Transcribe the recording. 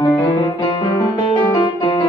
(no speech)